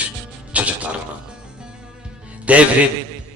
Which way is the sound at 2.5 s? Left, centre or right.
Right.